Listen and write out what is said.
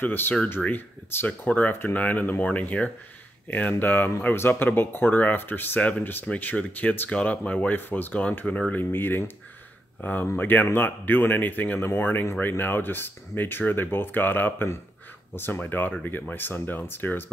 After the surgery, it's 9:15 in the morning here, and I was up at about 7:15 just to make sure the kids got up. My wife was gone to an early meeting. Again, I'm not doing anything in the morning right now, just made sure they both got up, and we'll send my daughter to get my son downstairs.